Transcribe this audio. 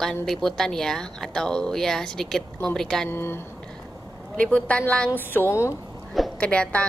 Liputan ya, atau ya sedikit memberikan liputan langsung kedatangan.